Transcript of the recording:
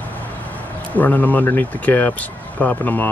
Running them underneath the caps, popping them off.